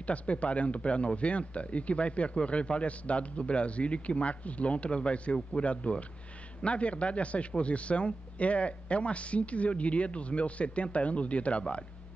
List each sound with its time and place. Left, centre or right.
0.0 s a man's voice: left
5.7 s speech: left